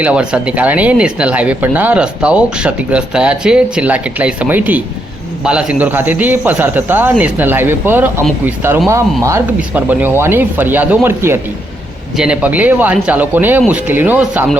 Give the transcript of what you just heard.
વરસાદને કારણે national highway પરના રસ્તાઓ ક્ષતિગ્રસ્ત થયા છે. છેલ્લા કેટલાય સમયથી બાલાસિનોર ખાતેથી પસાર થતા નેશનલ હાઈવે પર અમુક વિસ્તારોમાં માર્ગ બિસ્માર બન્યો હોવાની ફરિયાદો મળતી હતી, જેને પગલે વાહન ચાલકોને મુશ્કેલીનો સામનો.